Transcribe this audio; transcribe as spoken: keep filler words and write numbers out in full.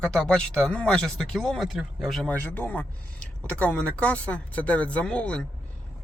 Катав, бачите, ну, майже сто кілометрів, я вже майже вдома. Отака у мене каса, це дев'ять замовлень.